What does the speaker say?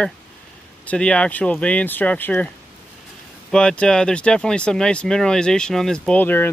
To the actual vein structure. But there's definitely some nice mineralization on this boulder.